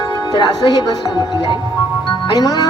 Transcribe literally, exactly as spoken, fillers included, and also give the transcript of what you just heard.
तर असं हे भस्म म्हटलं आहे. आणि म्हणून.